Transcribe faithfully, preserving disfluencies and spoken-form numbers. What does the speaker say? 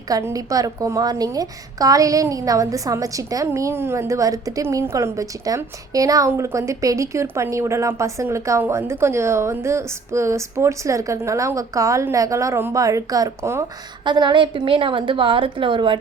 கண்டிப்பாக இருக்கும். மார்னிங்கு காலையிலே இன்றைக்கி நான் வந்து சமைச்சிட்டேன். மீன் வந்து வறுத்துட்டு மீன் குழம்பு வச்சுட்டேன். ஏன்னா அவங்களுக்கு வந்து பெடிக்யூர் பண்ணி விடலாம் பசங்களுக்கு. அவங்க வந்து கொஞ்சம் வந்து ஸ்போர்ட்ஸில் இருக்கிறதுனால அவங்க கால் நகம்லாம் ரொம்ப அழுக்காக இருக்கும். அதனால எப்பயுமே நான் வந்து வாரத்தில் ஒரு வாட்டி.